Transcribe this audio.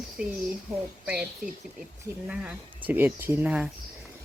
4 6 8 10 11 ชิ้นนะคะ 11 ชิ้นนะคะ